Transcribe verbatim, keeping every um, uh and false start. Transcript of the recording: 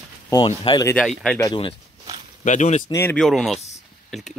هون هاي الغذائي، هاي البقدونس، بقدونس اثنين بيورو ونص.